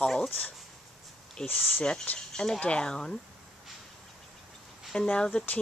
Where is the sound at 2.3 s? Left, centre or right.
Centre.